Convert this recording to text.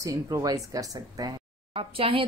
Improvise कर सकता है। आप चाहें।